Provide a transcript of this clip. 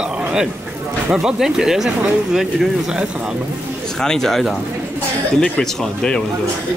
Oh, nee. Maar wat denk je? Jij zegt wel even, ik weet niet wat ze uit gaan halen. Ze gaan niet eruit halen. De liquids gewoon, deo en zo.